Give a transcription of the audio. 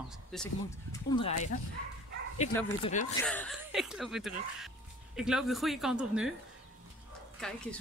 Dus ik moet omdraaien. Ik loop weer terug. Ik loop weer terug. Ik loop de goede kant op nu. Kijk eens.